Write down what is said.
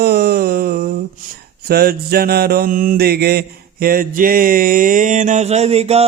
ಸಜ್ಜನರೊಂದಿಗೆ ಹೆಜ್ಜೇನ ಸವಿಕ.